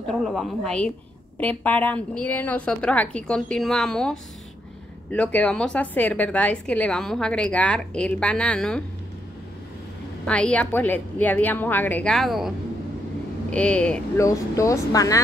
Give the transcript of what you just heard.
Nosotros lo vamos a ir preparando. Miren, nosotros aquí continuamos. Lo que vamos a hacer, ¿verdad? Es que le vamos a agregar el banano. Ahí ya pues le habíamos agregado los dos bananos.